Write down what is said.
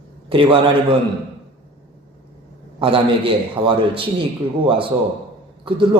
그리고 하나님은 아담에게 하와를 친히 이끌고 와서 그들로